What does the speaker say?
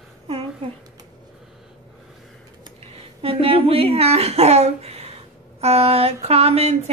Oh, okay. And then we have common.